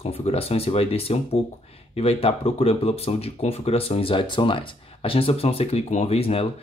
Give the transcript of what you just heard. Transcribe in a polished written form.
Configurações, você vai descer um pouco e vai estar procurando pela opção de configurações adicionais. Achando essa opção, você clica uma vez nela.